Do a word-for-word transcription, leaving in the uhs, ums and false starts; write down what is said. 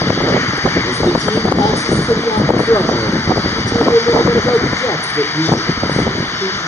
As the team passes to the opposite runway, let me tell you a little bit about jets that we